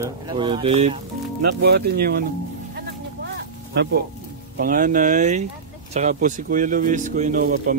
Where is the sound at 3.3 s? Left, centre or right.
Right.